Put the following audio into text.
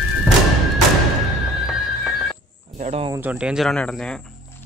அந்த இடம் கொஞ்சம் டேஞ்சரான இடம் தான்.